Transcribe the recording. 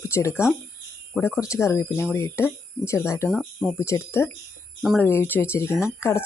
മൂപ്പിച്ചെടുക്കാം. കൂടെ കുറച്ച് കറിവേപ്പിലയും കൂടി ഇട്ട് ചെറുതായിട്ടൊന്ന് മൂപ്പിച്ചെടുത്ത് നമ്മൾ വേവിച്ച് വെച്ചിരിക്കുന്ന.